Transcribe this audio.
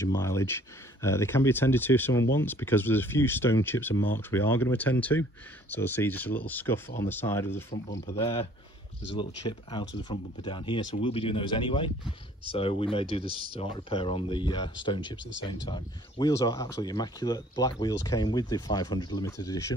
Mileage. They can be attended to if someone wants, because there's a few stone chips and marks we are going to attend to. So you'll see just a little scuff on the side of the front bumper there. There's a little chip out of the front bumper down here, so we'll be doing those anyway. So we may do this smart repair on the stone chips at the same time. Wheels are absolutely immaculate. Black wheels came with the 500 limited edition.